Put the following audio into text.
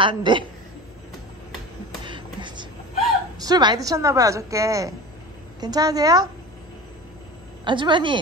안 돼. 술 많이 드셨나봐요, 어저께. 괜찮으세요? 아주머니.